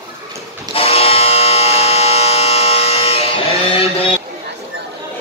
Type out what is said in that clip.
And.